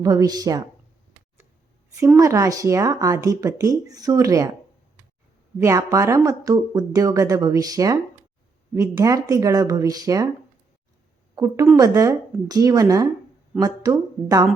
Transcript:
ಭವಿಷ್ಯ. ಸಿಂಹರಾಶಿಯ ಅಧಿಪತಿ ಸೂರ್ಯ. ವ್ಯಾಪಾರ ಮತ್ತು ಉದ್ಯೋಗದ ಭವಿಷ್ಯ, ವಿದ್ಯಾರ್ಥಿಗಳ ಭವಿಷ್ಯ, ಕುಟುಂಬದ ಜೀವನ ಮತ್ತು.